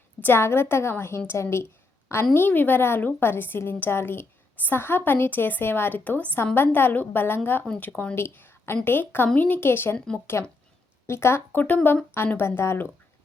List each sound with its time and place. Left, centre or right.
0.3 s a woman's voice: left
2.3 s a woman's voice: left
8.1 s a woman's voice: left
10.3 s a woman's voice: left
11.5 s a woman's voice: left